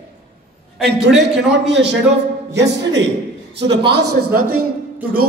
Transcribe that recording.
And today cannot be a shadow of yesterday. So the past has nothing to do.